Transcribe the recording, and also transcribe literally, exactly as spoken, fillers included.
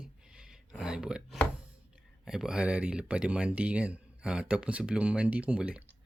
Ha, I buat. I buat hari-hari lepas dia mandi kan. Ha, ataupun sebelum mandi pun boleh.